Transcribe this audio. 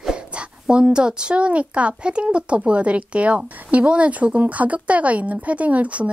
자, 먼저 추우니까 패딩부터 보여드릴게요. 이번에 조금 가격대가 있는 패딩을 구매.